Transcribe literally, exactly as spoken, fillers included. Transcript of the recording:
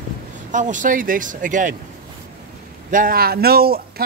I will say this again. There are no